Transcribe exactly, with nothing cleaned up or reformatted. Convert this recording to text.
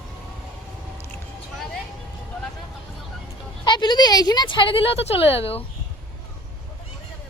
হ্যাঁ পিলুদি, এইখানে ছাড়ে দিলেও তো চলে যাবে ও।